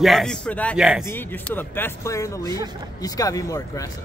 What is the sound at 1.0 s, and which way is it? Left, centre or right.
A man's voice, centre.